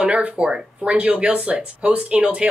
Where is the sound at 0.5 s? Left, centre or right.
Centre.